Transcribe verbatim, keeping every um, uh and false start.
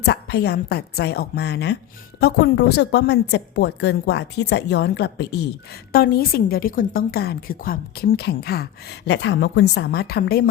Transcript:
จะพยายามตัดใจออกมานะ เพราะคุณรู้สึกว่ามันเจ็บปวดเกินกว่าที่จะย้อนกลับไปอีก ตอนนี้สิ่งเดียวที่คุณต้องการคือความเข้มแข็งค่ะ และถามว่าคุณสามารถทำได้ไหม